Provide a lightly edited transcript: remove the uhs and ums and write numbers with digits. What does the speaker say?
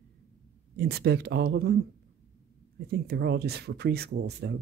Inspect all of them. I think they're all just for preschools, though.